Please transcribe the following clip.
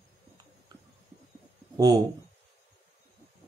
ও।